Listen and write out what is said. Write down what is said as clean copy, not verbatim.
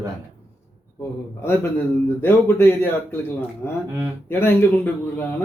ஓஹோ, அதான் இப்போ இந்த தேவக்கோட்டை ஏரியா ஆட்களுக்கெல்லாம் இடம் எங்கே கொண்டு போய் கொடுக்குறாங்கன்னா.